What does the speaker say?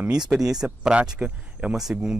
A minha experiência prática é uma segunda.